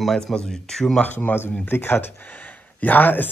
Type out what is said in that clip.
Wenn man jetzt mal so die Tür macht und mal so den Blick hat, ja, es